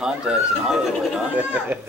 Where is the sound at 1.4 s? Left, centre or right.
Right.